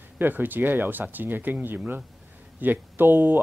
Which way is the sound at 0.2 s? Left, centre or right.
Right.